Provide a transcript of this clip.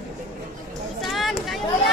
Susan, kaya mo yan.